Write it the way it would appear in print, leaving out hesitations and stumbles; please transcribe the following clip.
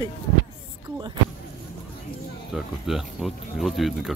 С кулак. Так вот, да. Вот видно, как.